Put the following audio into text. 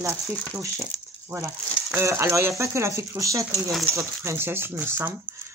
La fée Clochette. Voilà. Alors, il n'y a pas que la fée Clochette, hein, il y a les autres princesses, il me semble.